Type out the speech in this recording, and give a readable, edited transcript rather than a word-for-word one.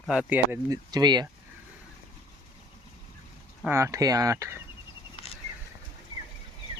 અત્યારે જોઈએ 8 8.